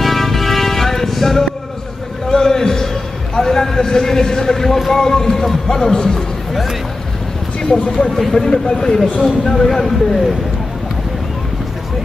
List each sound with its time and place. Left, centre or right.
0.0 s music: centre
2.2 s a sound: centre
3.3 s speech: centre
8.3 s speech: left; by 10.3 s centre